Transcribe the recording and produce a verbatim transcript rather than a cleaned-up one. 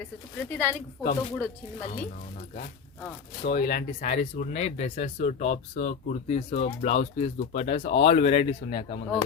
ప్రతి దానికి ఫోటో కూడా వచ్చింది మళ్ళీ. అవునవునక్క. ఆ, సో ఇలాంటి శారీస్ కూడా ఉన్నాయి, dresses, tops, kurtis, blouse piece, dupattas, all varieties ఉన్నాయి అక్క మన దగ్గర.